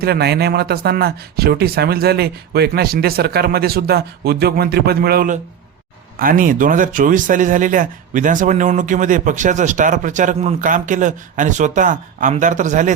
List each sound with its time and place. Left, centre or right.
0.0 s speech: right